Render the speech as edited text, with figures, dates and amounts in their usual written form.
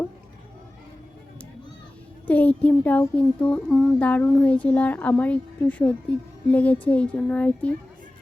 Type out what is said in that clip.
তো এই থিমটাও কিন্তু দারুণ হয়েছিল। আর আমার একটু সর্দি লেগেছে এই জন্য আর কি।